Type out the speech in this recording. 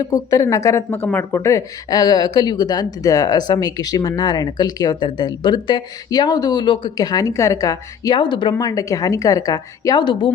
ಹೋಗ್ತಾರೆ. ನಕಾರಾತ್ಮಕ ಮಾಡಿಕೊಂಡ್ರೆ ಕಲಿಯುಗದ ಅಂತ್ಯದ ಸಮಯಕ್ಕೆ ಶ್ರೀಮನ್ನಾರಾಯಣ ಕಲ್ಕಿ ಅವತಾರದಲ್ಲಿ ಬರುತ್ತೆ. ಯಾವುದು ಲೋಕಕ್ಕೆ ಹಾನಿಕಾರಕ, ಯಾವುದು ಬ್ರಹ್ಮಾಂಡಕ್ಕೆ ಹಾನಿಕಾರಕ, ಯಾವುದು.